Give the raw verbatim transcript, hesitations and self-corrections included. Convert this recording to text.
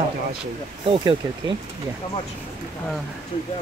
오케이, 오케이, 오케이. 예. How much? 아.